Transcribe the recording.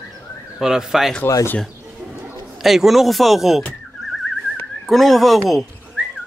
Wat een fijn geluidje. Hé, ik hoor nog een vogel. Ik hoor nog een vogel.